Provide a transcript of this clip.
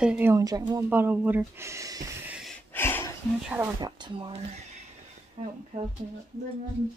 Today I only drank one bottle of water. I'm gonna try to work out tomorrow. I don't California living room.